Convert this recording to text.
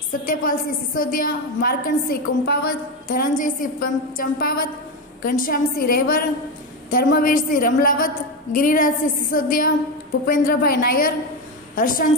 Satyapalsinh Sisodia, માર્કંડસિંહ કુંપાવત, Dhananjaysinh Champawat, Ghanshyamsinh Rahevar, Dharmvirsinh રમલાવત, Giriraj Singh Sisodia, Bhupendrabhai Nair, હર્ષંગ.